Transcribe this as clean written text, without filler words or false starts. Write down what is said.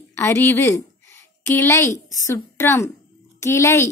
அறிவு. கிளை சுற்றம். கிளை.